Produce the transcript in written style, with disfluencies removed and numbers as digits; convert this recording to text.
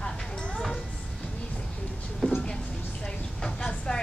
At the results musically the children are getting. So that's very